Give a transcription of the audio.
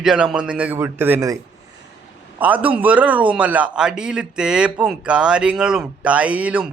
നമ്മൾ നിങ്ങൾക്ക് വിട്ടു തരുന്നത്. അതും വെറും റൂമല്ല, അടിയിൽ തേപ്പും കാര്യങ്ങളും ടൈലും.